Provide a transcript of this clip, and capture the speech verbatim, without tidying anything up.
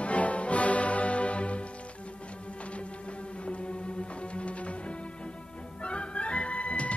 (no speech)